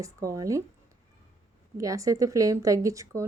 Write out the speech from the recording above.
వేసుకోవాలి. గ్యాస్ అయితే ఫ్లేమ్ తగ్గించుకొని.